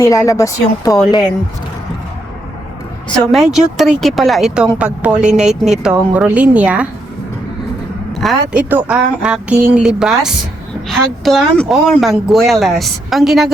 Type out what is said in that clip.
Nilalabas yung pollen. So medyo tricky pala itong pag-pollinate nitong Rollinia. At ito ang aking libas, hog plum or manguelas. Ang ginagawa